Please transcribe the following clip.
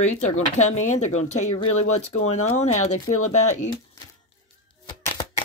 They're going to come in. They're going to tell you really what's going on, how they feel about you.